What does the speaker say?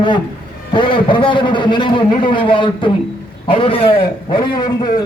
தோழர் பிரதாபனுடைய நினைவு நீடுழி வாழட்டும். அவருடைய வழியிலிருந்து.